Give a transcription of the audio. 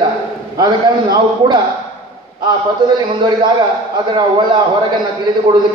ಆದ ಕಾರಣ ನಾವು ಕೂಡ ಆ ಪಥದಲ್ಲಿ ಮುಂದುವರಿದಾಗ ಅದರ ಒಳ ಹೊರಗನ್ನು ತಿಳಿದುಕೊಳ್ಳುವುದಕ್ಕೆ.